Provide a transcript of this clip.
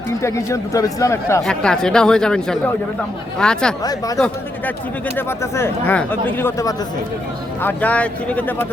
তিনটা কিনছিলাম, দুটো বেচলাম, একটা আছে। একটা আছে, এটা হয়ে যাবে ইনশাল্লাহ। হয়ে যাবে দাম। আচ্ছা, তো যা চিপে কিনতে পারতেছে, হ্যাঁ। ওই বিক্রি করতে পারতেছে, আর যা চিপে কিনতে পারতেছে।